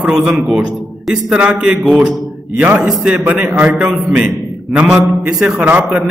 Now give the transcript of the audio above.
Frozen गोश्त। इस तरह के गोश्त या इससे बने आइटम्स में नमक इसे खराब करने।